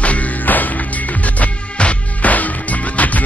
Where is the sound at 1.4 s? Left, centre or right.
Left.